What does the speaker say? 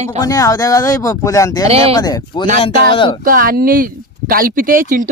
కొన్ని అవుదే కదా ఇప్పుడు పులి అంతే ఏం చెప్పదే పులి అంతే. నక్క, కుక్క అన్ని కలిపితే చింటూ.